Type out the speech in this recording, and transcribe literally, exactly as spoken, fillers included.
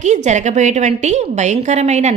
జరగబోయేటువంటి భయంకరమైన.